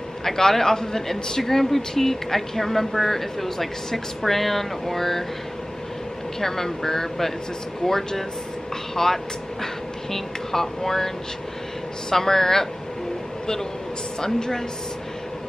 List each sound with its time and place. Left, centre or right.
0.2 s speech: centre
6.4 s speech: centre
12.1 s speech: centre
14.2 s speech: left